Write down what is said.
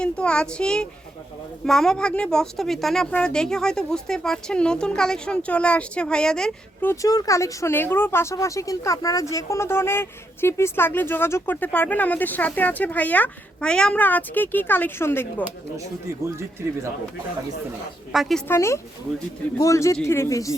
কিন্তু আছি মামা ভাগ্নে বস্ত্রবিতানে। আপনারা দেখে হয়তো বুঝতে পারছেন নতুন কালেকশন চলে আসছে ভাইয়াদের, প্রচুর কালেকশন। এগুলোর পাশাপাশি কিন্তু আপনারা যে কোনো ধরনের থ্রি পিস লাগলে যোগাযোগ করতে পারবেন। আমাদের সাথে আছে ভাইয়া। ভাইয়া, আমরা আজকে কি কালেকশন দেখব? সুতি গুলজিৎ থ্রি পিস আপু, Pakistani. Pakistani গুলজিৎ three piece. গুলজিৎ three piece.